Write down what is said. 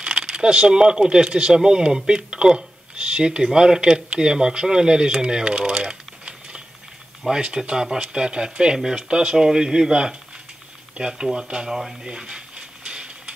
Tässä on makutestissä mummon pitko City Marketti ja maksoi noin 4 euroa. Ja maistetaanpas tätä. Pehmeystaso oli hyvä. Ja.